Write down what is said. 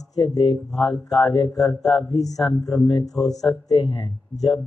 देखभाल कार्यकर्ता भी संक्रमित हो सकते हैं, जब।